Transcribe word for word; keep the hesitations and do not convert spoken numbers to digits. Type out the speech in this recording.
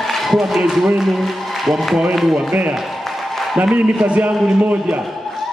Kuwa mlezi wenu wa mkoa wenu wa Mbeya, na mimi kazi yangu ni moja.